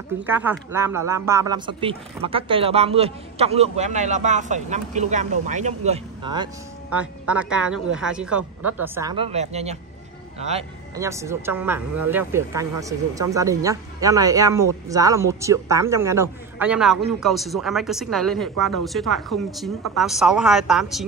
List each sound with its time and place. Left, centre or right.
0.2 s a man's voice: centre
11.0 s a man's voice: centre